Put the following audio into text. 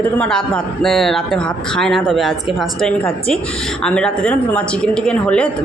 তোমার রাতে ভাত খায় না, তবে আজকে ফার্স্ট টাইম খাচ্ছি। আমি রাতে জানো তোমার চিকেন টিকেন হলে।